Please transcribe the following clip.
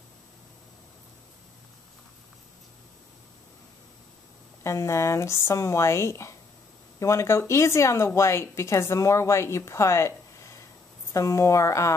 And then some white. You want to go easy on the white because the more white you put, the more